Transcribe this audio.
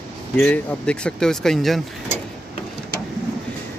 ये आप देख सकते हो इसका इंजन।